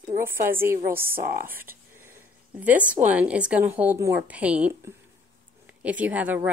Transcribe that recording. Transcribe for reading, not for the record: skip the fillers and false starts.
Real fuzzy, real soft. This one is going to hold more paint if you have a